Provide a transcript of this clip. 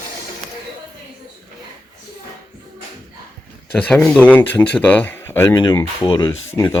자, 삼연동은 전체 다 알루미늄 도어를 씁니다.